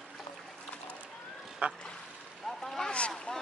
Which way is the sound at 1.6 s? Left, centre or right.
Right.